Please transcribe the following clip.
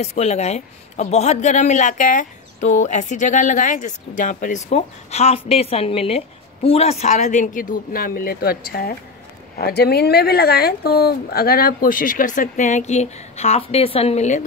इसको लगाएं। और बहुत गर्म इलाका है तो ऐसी जगह लगाएं जहाँ पर इसको हाफ डे सन मिले, पूरा सारा दिन की धूप ना मिले तो अच्छा है। ज़मीन में भी लगाएं तो अगर आप कोशिश कर सकते हैं कि हाफ डे सन मिले।